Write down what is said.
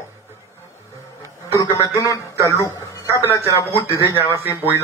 Turukɛmɛ dunu dalu k'a bɛna Jɛnɛbugu dede ɲɛnafin bɔ i la.